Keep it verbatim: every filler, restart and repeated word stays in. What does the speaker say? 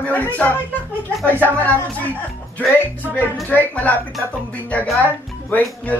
Kami ulit sa... Ay, sama namin si Drake, si Baby Drake. Malapit na tong binyagan. Wait nyo.